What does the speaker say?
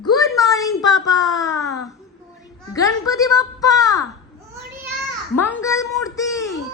Good morning papa. Ganpati Bappa, Mangal Murti.